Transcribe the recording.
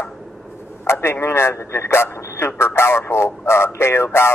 I think Nunes has just got some super powerful KO power.